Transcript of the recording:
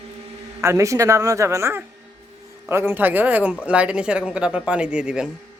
আর মেশিনটা নাড়ানো যাবে না, ওরকম থাকবে, এরকম লাইটের নিচে এরকম করে আপনার পানি দিয়ে দিবেন।